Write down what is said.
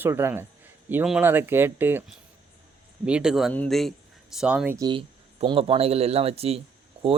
சொல்கிறாங்க. இவங்களும் அதை கேட்டு வீட்டுக்கு வந்து சுவாமிக்கு பொங்க பானைகள் எல்லாம் வச்சு.